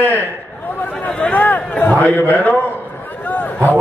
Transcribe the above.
भाइयों बहनों।